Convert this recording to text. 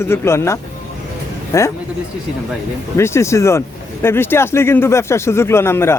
সুযোগ লন না? হ্যাঁ, বৃষ্টির সিজন, বৃষ্টি আসলে কিন্তু ব্যবসার সুযোগ লন আমরা।